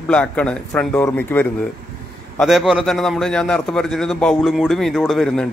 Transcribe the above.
ബ്ലാക്കാണ് front ഡോർമിക്ക് വരുന്നത്. അതേപോലെ തന്നെ നമ്മൾ ഞാൻ നേരത്തെ പറഞ്ഞിരുന്നത് ബൗളും കൂടി ഇതിന്റെ കൂടെ വരുന്നുണ്ട്.